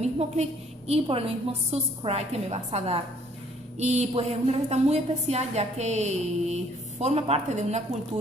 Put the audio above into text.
Mismo clic y por el mismo subscribe que me vas a dar. Y pues es una receta muy especial, ya que forma parte de una cultura.